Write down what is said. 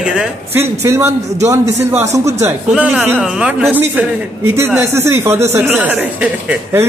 कितें? फिल्मान जॉन डिसिल्वा आसूंकूच जाय. Konkani film. Not Konkani film, it is necessary for the success.